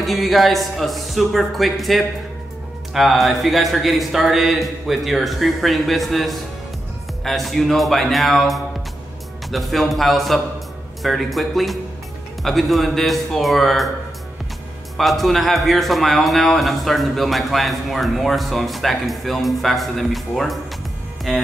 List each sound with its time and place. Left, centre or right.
0.0 s a man's voice: centre
15.0 s a man's voice: centre